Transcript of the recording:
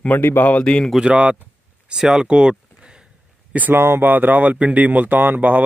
Mandi Bahauddin, Gujarat, Sialkot, Islamabad, Rawalpindi, Multan, Bahawal.